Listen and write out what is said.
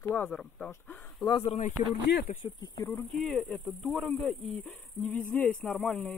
Лазером, потому что лазерная хирургия — это все-таки хирургия, это дорого, и не везде есть нормальные.